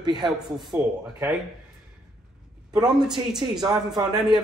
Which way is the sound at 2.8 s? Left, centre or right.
Centre.